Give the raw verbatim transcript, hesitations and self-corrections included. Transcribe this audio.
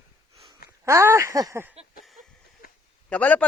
Ha? Kabalo pa.